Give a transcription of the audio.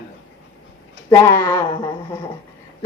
Nah.